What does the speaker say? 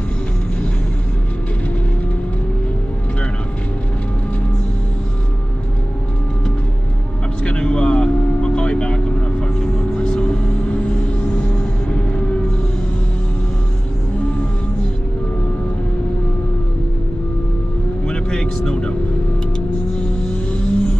Fair enough. I'm just gonna, I'll call you back. I'm gonna fucking look myself. Winnipeg snow dump.